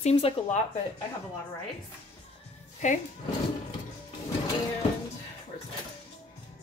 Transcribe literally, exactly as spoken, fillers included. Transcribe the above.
Seems like a lot, but I have a lot of rice. Okay. And where's my